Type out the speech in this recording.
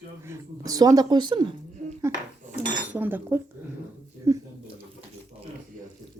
Soğan da koysun mu? Heh, soğan da koy.